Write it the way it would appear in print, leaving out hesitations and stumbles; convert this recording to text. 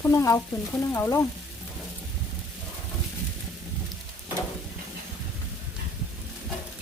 ผู้หนึ่งเอาขึ้นผู้หนึ่งเอาลง